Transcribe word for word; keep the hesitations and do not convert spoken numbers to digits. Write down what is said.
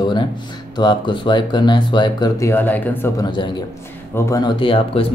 हो रहे हैं तो आपको स्वाइप करना है। स्वाइप करते ही all icons open हो जाएंगे। ओपन होते ही आपको इसमें।